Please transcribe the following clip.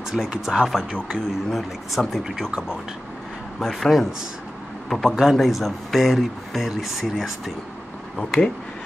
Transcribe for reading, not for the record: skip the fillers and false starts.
It's like it's a half a joke, like something to joke about. My friends, propaganda is a very, very serious thing. Okay?